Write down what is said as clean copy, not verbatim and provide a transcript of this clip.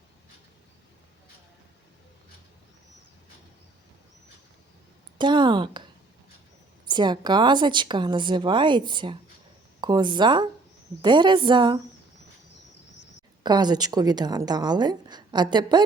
Так, ця казочка називається "Коза Дереза". Казочку відгадали, а тепер